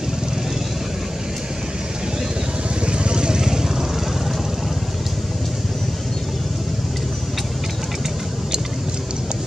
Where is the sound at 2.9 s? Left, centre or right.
Right.